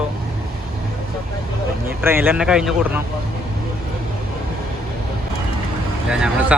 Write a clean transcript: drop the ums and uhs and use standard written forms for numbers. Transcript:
ഇനി ട്രെയിനിൽ തന്നെ കഴിഞ്ഞ് കൂടണം. ഞങ്ങൾ.